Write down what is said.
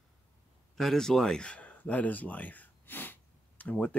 That is life. That is life. And what